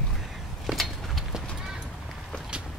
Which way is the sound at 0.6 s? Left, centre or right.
Centre.